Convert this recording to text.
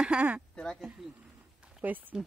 ¿Será que sí? Pues sí.